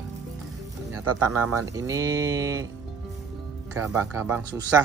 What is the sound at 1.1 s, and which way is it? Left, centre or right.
Speech, right.